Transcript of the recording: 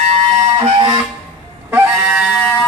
(no speech)